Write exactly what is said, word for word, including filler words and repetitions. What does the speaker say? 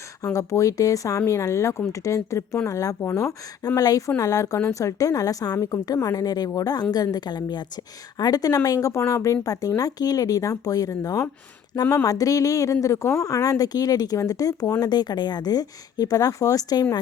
அங்கே போயிட்டு சாமியை நல்லா கும்பிட்டுட்டு ட்ரிப்பும் நல்லா போனோம். நம்ம லைஃப்பும் நல்லா இருக்கணும்னு சொல்லிட்டு நல்லா சாமி கும்பிட்டு மனநிறைவோடு அங்கேருந்து கிளம்பியாச்சு. அடுத்து நம்ம எங்கே போனோம் அப்படின்னு பார்த்தீங்கன்னா கீழடி தான் போயிருந்தோம். நம்ம மதுரையிலேயே இருந்திருக்கோம், ஆனால் அந்த கீழடிக்கு வந்துட்டு போனதே கிடையாது. இப்போ தான் ஃபர்ஸ்ட் டைம் நான்.